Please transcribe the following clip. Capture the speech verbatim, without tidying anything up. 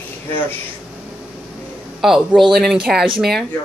Cash. Oh, Rolling in Cashmere? Yeah.